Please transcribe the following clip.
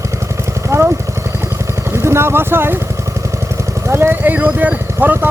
কারণ যদি না ভাসায় তাহলে এই রোদের খরতা।